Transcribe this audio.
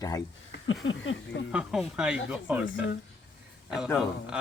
High. Oh my God. একদম।